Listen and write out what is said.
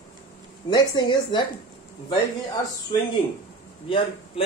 Next thing is that while we are swinging, we are playing.